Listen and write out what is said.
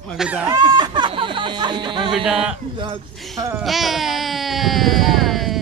Maganda. Maganda. イエーイ。